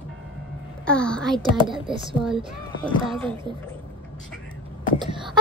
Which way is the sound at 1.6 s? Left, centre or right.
Centre.